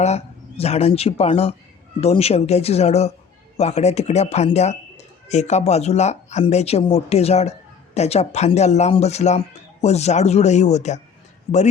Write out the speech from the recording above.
झाडांची पानं, दोन शेवग्याची झाडं, वाकड्या तिकड्या फांद्या, एका बाजूला आंब्याचे मोठे झाड, त्याच्या फांद्या लांबच लांब व जाडजूडही होत्या. बरीच.